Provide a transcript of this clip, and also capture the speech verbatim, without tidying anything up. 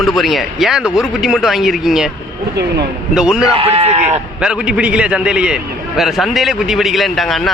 கொண்டு போறீங்க. ஏன் இந்த ஒரு குட்டி மட்டும் வாங்கியிருக்கீங்க? இந்த ஒன்று தான் பிடிச்சிருக்கு, வேற குட்டி பிடிக்கலையா சந்தையிலேயே? வேற சந்தையிலே குட்டி பிடிக்கலன்ட்டாங்க அண்ணா.